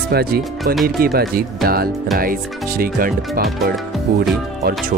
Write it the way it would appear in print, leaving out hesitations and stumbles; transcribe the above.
भाजी, पनीर की भाजी, दाल, राइस, श्रीखंड, पापड़, पूरी और।